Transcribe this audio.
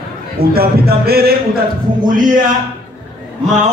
Utapita mbele, utatufungulia.